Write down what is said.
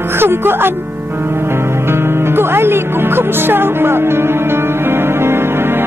Không có anh, cô Ái Ly cũng không sao mà.